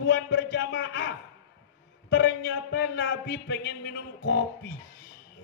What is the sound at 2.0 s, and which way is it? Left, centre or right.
A man's voice, left.